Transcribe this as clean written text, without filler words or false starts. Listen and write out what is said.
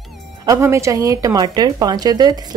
अब हमें चाहिए टमाटर 5 अदद।